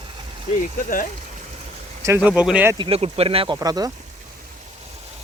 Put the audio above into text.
हे एकच आहे. चल जो बघून या तिकडे कुठपर्यंत आहे कोपरा तो.